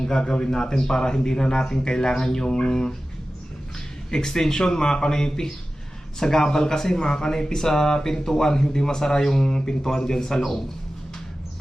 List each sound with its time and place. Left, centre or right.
0.0 s speech: left
4.1 s speech: centre